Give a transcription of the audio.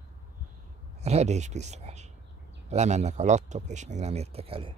Redés pisztrás. Lemennek a lattok, és még nem értek elő.